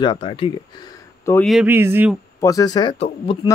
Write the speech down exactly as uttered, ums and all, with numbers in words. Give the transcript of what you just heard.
जाता है, ठीक है। तो ये भी इजी प्रोसेस है, तो उतना।